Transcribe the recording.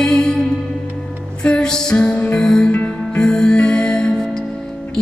For someone who left.